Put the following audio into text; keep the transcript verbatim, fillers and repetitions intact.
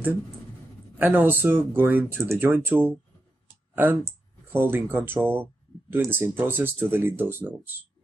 Them, and also going to the join tool and holding control, doing the same process to delete those nodes.